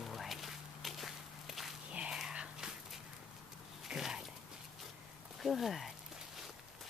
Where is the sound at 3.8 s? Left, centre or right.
Centre.